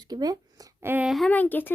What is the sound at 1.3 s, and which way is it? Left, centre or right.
Speech, left.